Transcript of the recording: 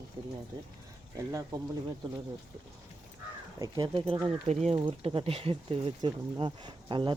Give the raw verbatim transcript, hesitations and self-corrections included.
தெரியாது. எல்லா கொம்புலையுமே துளிர் இருக்குது. வைக்கிறது வைக்கிற கொஞ்சம் பெரிய உருட்டு கட்டையை எடுத்து வச்சிருந்தோம்னா நல்லா.